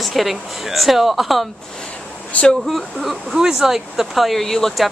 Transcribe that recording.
Just kidding. Yeah. So who is like the player you looked up